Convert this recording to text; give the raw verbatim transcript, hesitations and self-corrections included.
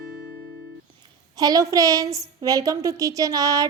Hello friends, welcome to Kitchen Art.